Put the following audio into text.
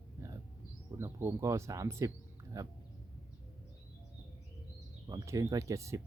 นะครับอุณหภูมิก็ 30 นะครับ ความชื้นก็ 70